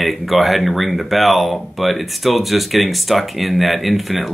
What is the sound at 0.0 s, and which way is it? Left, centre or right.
Speech, centre.